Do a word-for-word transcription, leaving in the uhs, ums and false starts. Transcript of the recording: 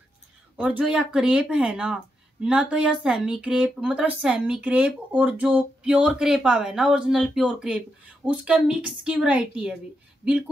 और जो या क्रेप है ना, ना तो या सेमी क्रेप, मतलब सेमी क्रेप और जो प्योर क्रेप आवे ना, original pure crepe, उसका मिक्स की वैरायटी है भी बिल्कुल।